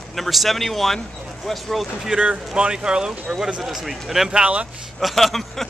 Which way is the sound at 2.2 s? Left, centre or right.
Right.